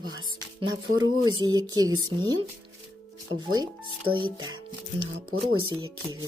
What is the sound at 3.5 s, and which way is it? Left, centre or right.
Speech, centre.